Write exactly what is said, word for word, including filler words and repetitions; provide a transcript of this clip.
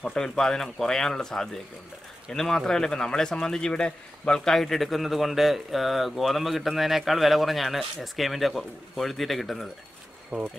മുട്ട ഉൽപ്പാദനം കുറയാനുള്ള സാധ്യതയൊക്കെ ഉണ്ട്. എന്ന് മാത്രമല്ല, ഇപ്പം നമ്മളെ സംബന്ധിച്ച് ഇവിടെ ബൾക്കായിട്ട് എടുക്കുന്നത് കൊണ്ട് ഗോതമ്പ് കിട്ടുന്നതിനേക്കാൾ വില കുറഞ്ഞാണ് എസ് കെ എമ്മിന്റെ കോഴിത്തീറ്റ കിട്ടുന്നത്.